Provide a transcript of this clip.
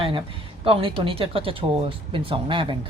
นะครับ กล้องนี้ตัวนี้ก็จะโชว์เป็น 2 หน้าแบ่ง